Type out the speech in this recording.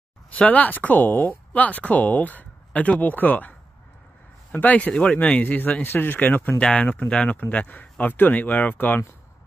So that's called a double cut. And basically what it means is that instead of just going up and down, up and down, up and down, I've done it where I've gone.